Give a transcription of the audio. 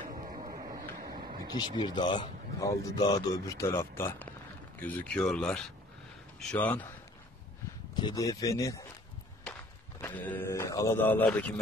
Müthiş bir dağ. Kaldı dağ da öbür tarafta gözüküyorlar. Şu an KDF'nin Aladağlar'daki